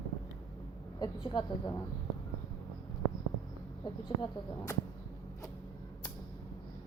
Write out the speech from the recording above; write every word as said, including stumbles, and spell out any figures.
Öpücük at o zaman. Öpücük at o zaman.